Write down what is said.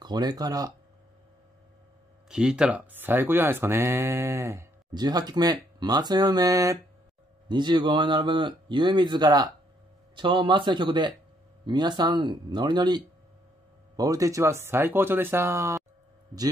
これから聴いたら最高じゃないですかね。18曲目、松の夢。25枚のアルバム、ユーミズから超マスな曲で、皆さんノリノリ、ボルテージは最高潮でした。